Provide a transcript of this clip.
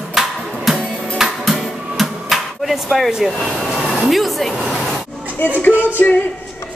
What inspires you? Music. It's a cool trip.